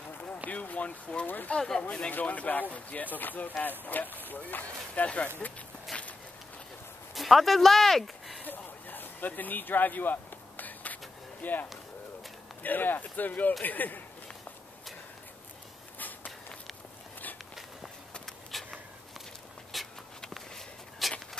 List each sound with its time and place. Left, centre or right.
0.5 s a sound: left
1.2 s speech: left
1.5 s speech: centre
1.9 s speech: left
5.9 s walk: centre
7.2 s speech: centre
8.5 s speech: left
10.6 s a sound: left
11.4 s speech: left
12.6 s a man's voice: left
18.5 s a sound: centre
19.7 s a sound: centre